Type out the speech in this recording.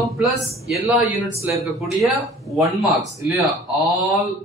Plus எல்லா யூனிட்ஸ்ல இருக்கக்கூடிய 1 marks இல்லையா, ஆல்.